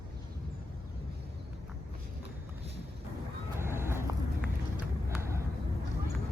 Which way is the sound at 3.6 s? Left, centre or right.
Centre.